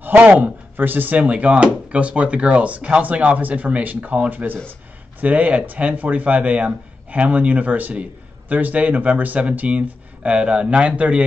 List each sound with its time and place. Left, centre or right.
0.0 s speech: right